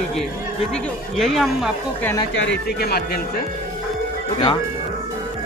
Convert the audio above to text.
कीजिए, जैसे कि यही हम आपको कहना चाह रहे इसी के माध्यम से। Ja.